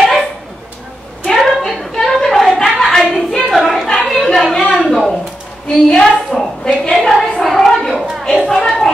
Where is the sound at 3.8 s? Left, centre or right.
Centre.